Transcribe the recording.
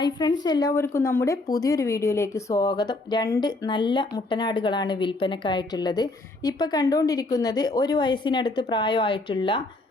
Hi friends, എല്ലാവർക്കും നമ്മുടെ പുതിയൊരു വീഡിയോയിലേക്ക് സ്വാഗതം. രണ്ട് നല്ല മുട്ടനാടുകളാണ് വിൽപ്പനക്കായിട്ടുള്ളത്. ഇപ്പോൾ കണ്ടുകൊണ്ടിരിക്കുന്നത് ഒരു വയസ്സിനടുത്ത് പ്രായമായിട്ടുള്ള